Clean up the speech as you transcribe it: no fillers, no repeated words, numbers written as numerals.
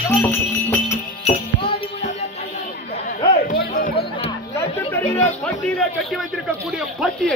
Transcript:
கட்டு பட்டியிலே கட்டி வைத்திருக்கக்கூடிய பட்டியை.